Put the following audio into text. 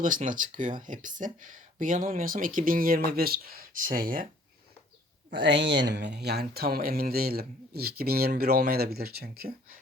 Yılbaşında çıkıyor hepsi. Bu yanılmıyorsam 2021 şeyi. En yeni mi? Yani tam emin değilim. 2021 olmayabilir çünkü.